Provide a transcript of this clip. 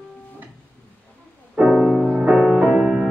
(no speech)